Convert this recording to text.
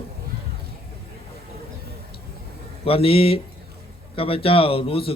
วันนี้ข้าพเจ้ารู้สึก